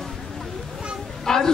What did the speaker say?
Asi.